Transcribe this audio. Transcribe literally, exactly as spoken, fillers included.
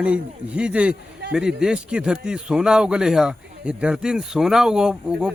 आणि ही जे मेरी देश की धरती सोना उगले ह्या, हे धरतीन सोना उगो उगो.